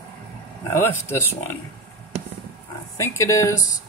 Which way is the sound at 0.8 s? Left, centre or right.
Centre.